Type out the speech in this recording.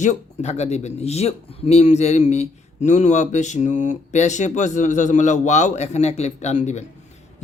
ধাক্কা দিবেন, ইউ মিম জের মি, নুন ওয়াও পেশ নু, পেশের পর জজমালা ওয়াও, এখানে এক লেফট টান দিবেন।